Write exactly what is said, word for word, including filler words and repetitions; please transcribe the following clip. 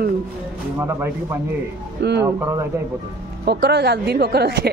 ఇది మళ్ళీ బయటికి పని చేయి, ఒక్కరోజు అయితే అయిపోతుంది. ఒక్కరోజు కాదు, దీనికి ఒక్కరోజుకే.